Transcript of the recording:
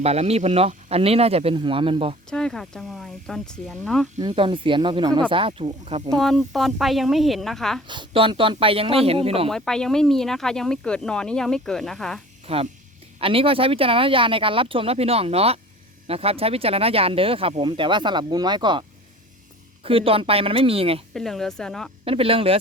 บารมีเพิ่นเนาะอันนี้น่าจะเป็นหัวมันบ่ ใช่ค่ะจะงอยตอนเสียนเนาะ ตอนเสียนเนาะพี่น้อง คือแบบ เนาะสาธุครับผม ตอนไปยังไม่เห็นนะคะ ตอนไปยังไม่เห็นพี่น้อง ตอนบูมกับหมวยไปยังไม่มีนะคะ ยังไม่เกิดนอนนี่ยังไม่เกิดนะคะ ครับ อันนี้ก็ใช้วิจารณญาณในการรับชมนะพี่น้องเนาะนะครับ ใช้วิจารณญาณเด้อครับผม แต่ว่าสำหรับบุญน้อยก็ คือตอนไปมันไม่มีไง เป็นเรื่องเหลือเสือเนาะ มันเป็นเรื่องเหลือ